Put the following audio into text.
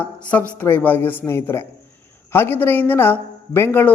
Subscribe ಆಗಿ ಸ್ನೇಹಿತರೆ. ಹಾಗಿದ್ರೆ ಇಂದಿನ ಬೆಂಗಳೂರು.